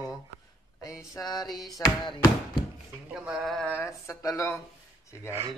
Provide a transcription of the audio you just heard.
Ay sari-sari, singkamas sa talong, sigarilyo.